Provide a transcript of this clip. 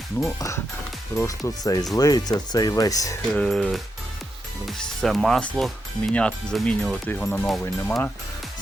Ну, просто цей злиється цей весь все масло, міняти, замінювати його на новий нема.